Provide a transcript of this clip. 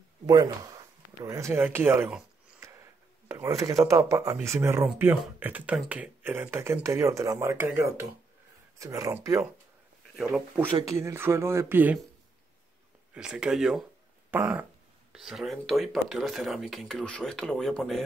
Bueno, les voy a enseñar aquí algo. Recuerden que esta tapa a mí se me rompió. Este tanque, el tanque anterior de la marca Elgato, se me rompió. Yo lo puse aquí en el suelo de pie. Él se cayó. ¡Pa! Se reventó y partió la cerámica incluso. Esto lo voy a poner.